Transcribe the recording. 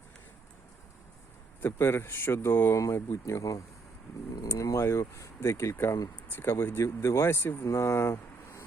Тепер щодо майбутнього. Маю декілька цікавих девайсів на